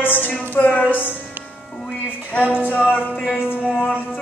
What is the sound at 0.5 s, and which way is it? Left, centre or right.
Music, left.